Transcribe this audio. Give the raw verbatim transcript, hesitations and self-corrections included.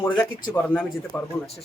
মরে যা, কিচ্ছু করার না, আমি যেতে পারবো না। সে।